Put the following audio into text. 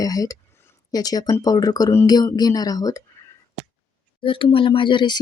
आहेत. याची आपण पावडर करून घेणार आहोत. जर तुम्हाला माझ्या रेसिपी